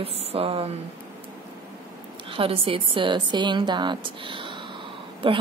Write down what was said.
How to say, it's saying that